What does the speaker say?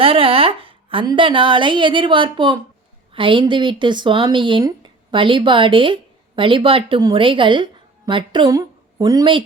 வளர அந்த நாளை எதிர்பார்ப்போம். ஐந்து வீட்டு சுவாமியின் வழிபாடு, வழிபாட்டு முறைகள் மற்றும் உண்மை.